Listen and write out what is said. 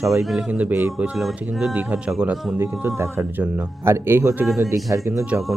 সবাই মিলে কিন্তু বেরিয়ে পড়েছিলাম হচ্ছে কিন্তু দীঘার জগন্নাথ মন্দির কিন্তু দেখার জন্য। আর এই হচ্ছে কিন্তু দীঘার কিন্তু জগন্নাথ।